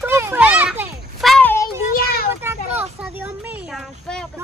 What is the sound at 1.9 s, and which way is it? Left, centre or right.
Child singing, left.